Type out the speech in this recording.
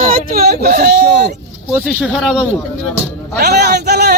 2500 সরা বাবু।